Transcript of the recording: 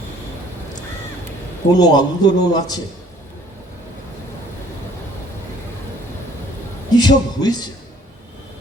কোনো আন্দোলন আছে? কি সব হয়েছে?